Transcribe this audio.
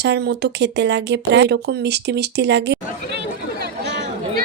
মতো খেতে লাগে, প্রায় এরকম মিষ্টি মিষ্টি লাগে।